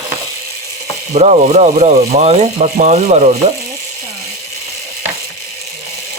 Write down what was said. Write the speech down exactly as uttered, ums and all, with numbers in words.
Bravo, bravo, bravo. Mavi. Bak mavi var orada. Evet.